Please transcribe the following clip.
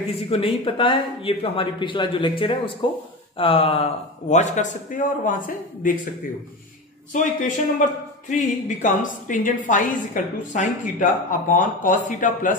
किसी को नहीं पता है, ये हमारी पिछला जो लेक्चर है उसको वॉच कर सकते हो और वहां से देख सकते हो। So equation number 3 becomes tangent phi is equal to sin theta upon cos theta plus।